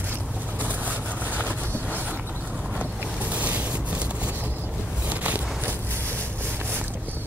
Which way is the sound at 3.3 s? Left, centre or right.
Right.